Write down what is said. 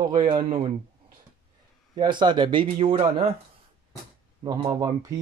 Und wie heißt das? Der Baby Yoda, ne? Nochmal One Piece.